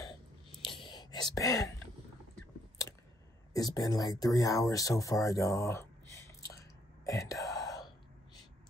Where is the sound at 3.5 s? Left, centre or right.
Centre.